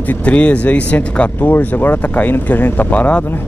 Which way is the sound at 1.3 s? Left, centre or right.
Left.